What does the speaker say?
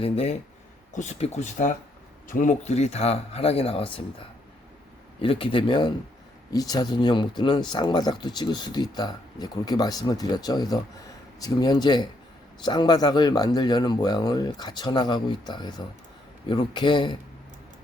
근데 코스피, 코스닥 종목들이 다 하락이 나왔습니다. 이렇게 되면 2차 전지 종목들은 쌍바닥도 찍을 수도 있다. 이제 그렇게 말씀을 드렸죠. 그래서 지금 현재 쌍바닥을 만들려는 모양을 갖춰나가고 있다. 그래서 이렇게.